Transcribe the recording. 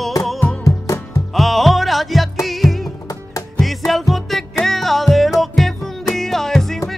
Ahora y aquí, y si algo te queda de lo que fue un día, es inmenso.